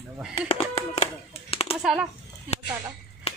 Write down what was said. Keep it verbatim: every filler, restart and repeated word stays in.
Masala masala.